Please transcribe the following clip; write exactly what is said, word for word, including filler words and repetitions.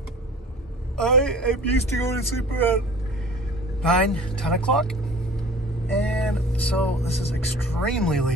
I am used to going to sleep around nine, ten o'clock. And so this is extremely late.